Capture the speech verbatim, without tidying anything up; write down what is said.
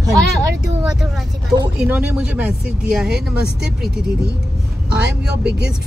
और, और दो वाटर। तो इन्होंने मुझे मैसेज दिया है, नमस्ते प्रीति दीदी, I am your biggest.